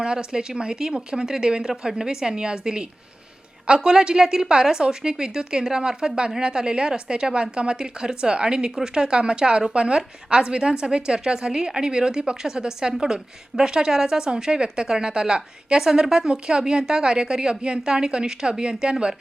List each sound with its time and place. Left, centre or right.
0.0 s a woman's voice: right